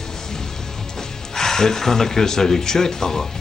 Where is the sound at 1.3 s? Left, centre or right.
Centre.